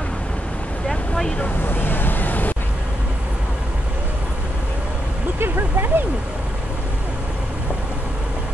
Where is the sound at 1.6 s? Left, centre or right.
Left.